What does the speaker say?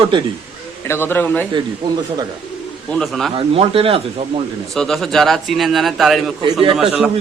Teddy. এটা কত রকম ভাই? টেডি 1500 টাকা। 1500 না? মলটেনে আছে, সব মলটেনে। সো দর্শক যারা চিনেন জানেন তারা খুব সুন্দর মাশাআল্লাহ।